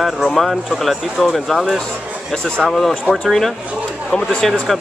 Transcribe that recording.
Román Chocolatito González este sábado en Sports Arena. ¿Cómo te sientes, campeón?